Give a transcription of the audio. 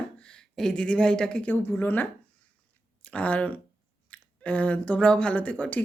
এই দিদিভাইটাকে কেউ ভুলো না। আর তোমরাও ভালো থেকো, ঠিক।